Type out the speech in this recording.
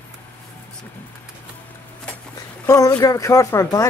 Hold on, let me grab a card from my binder.